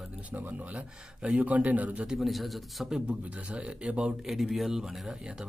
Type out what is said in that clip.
गरिदिनुहोस् नभन्नु होला। र यो कन्टेन्टहरू जति पनि छ, जति सबै बुकभित्र छ। एबाउट एडिबिएल भनेर यहाँ।